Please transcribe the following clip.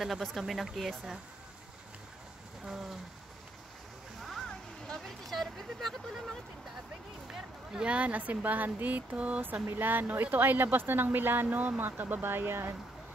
Sa labas kami ng Chiesa. Oh. Sabi ni Sharon, "Bibi, bakit wala mga tinda?" Abay, Ayan, ang simbahan dito sa Milano. Ito ay labas na ng Milano, mga kababayan.